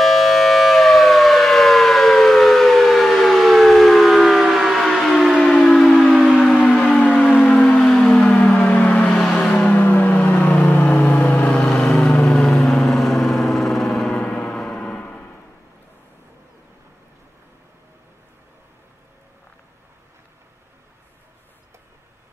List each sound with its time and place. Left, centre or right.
0.0 s civil defense siren: centre
5.3 s siren: centre
6.1 s civil defense siren: centre
6.8 s civil defense siren: centre
7.4 s a sound: centre
8.3 s music: left
9.6 s music: left
11.6 s vehicle: centre